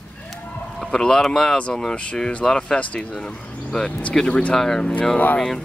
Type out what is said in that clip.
I put a lot of miles on those shoes, a lot of festies in them, but it's good to retire them, you know what I mean?